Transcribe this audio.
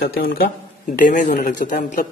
जाते हैं, उनका डैमेज होने लग जाता है, मतलब।